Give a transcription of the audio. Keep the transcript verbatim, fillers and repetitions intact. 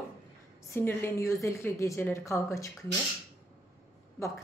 Sinirleniyor. Özellikle geceleri kavga çıkıyor. Bak.